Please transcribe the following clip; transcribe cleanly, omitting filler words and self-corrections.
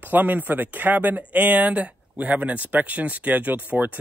Plumbing for the cabin, and we have an inspection scheduled for